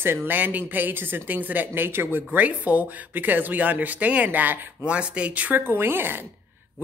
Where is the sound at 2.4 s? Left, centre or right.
Right.